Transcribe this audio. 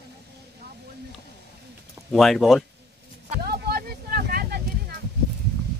Wide ball.